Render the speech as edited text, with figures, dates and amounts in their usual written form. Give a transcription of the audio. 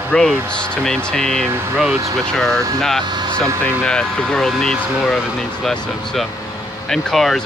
Roads, to maintain roads, which are not something that the world needs more of, it needs less of. So, and cars.